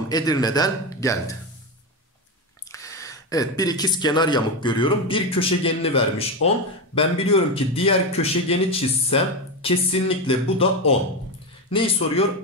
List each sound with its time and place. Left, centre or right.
0.1 s speech: centre
2.7 s speech: centre